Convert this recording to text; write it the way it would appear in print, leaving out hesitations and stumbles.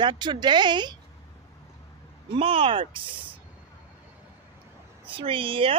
That today marks 3 years.